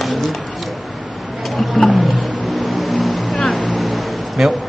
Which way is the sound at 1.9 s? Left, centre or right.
Centre.